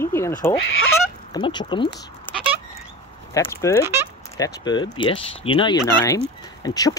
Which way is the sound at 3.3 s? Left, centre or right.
Centre.